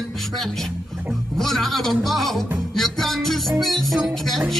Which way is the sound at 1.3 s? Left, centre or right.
Centre.